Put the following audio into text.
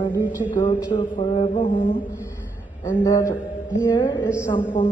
Ready to go to a forever home. And that here is Sampo.